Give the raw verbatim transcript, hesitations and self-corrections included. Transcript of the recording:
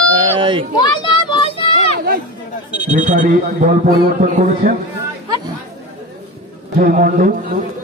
Referee বল পরিবর্তন করেছেন। মন্ডল।